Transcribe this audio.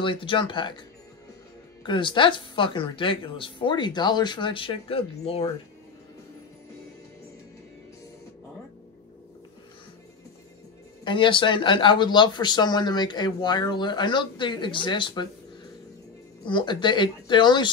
The JumPack. Because that's fucking ridiculous. $40 for that shit? Good lord. And yes, and I would love for someone to make a wireless... I know they exist, but they only